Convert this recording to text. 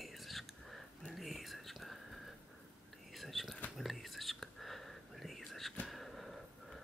Лисочка, Мелисочка, Лисочка, Мелисочка, Мелисочка.